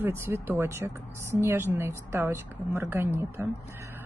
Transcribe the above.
Цветочек с нежной вставочкой морганита.